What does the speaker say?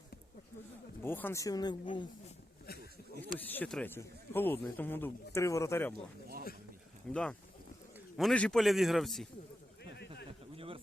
Бохан ще в них був. І хтось ще третій. Холодний, в тому году три воротаря було. Да. Вони ж і польові гравці.